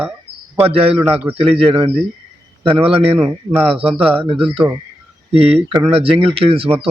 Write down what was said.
ఉపాధ్యాయులు నాకు తెలియజేయడం అయింది. దానివల్ల నేను నా సొంత నిధులతో ఇక్కడున్న జంగిల్ క్లియరెన్స్ మొత్తం.